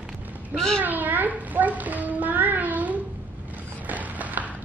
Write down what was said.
Mine. What's mine?